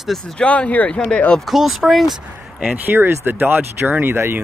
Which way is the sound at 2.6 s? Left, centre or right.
Centre.